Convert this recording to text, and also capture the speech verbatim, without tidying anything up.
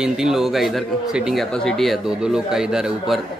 तीन तीन लोगों का इधर सीटिंग कैपेसिटी है, दो दो लोग का इधर ऊपर।